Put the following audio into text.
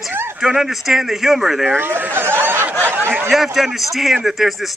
Don't understand the humor there. You have to understand that there's this